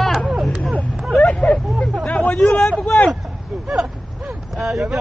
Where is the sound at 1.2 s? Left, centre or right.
Left.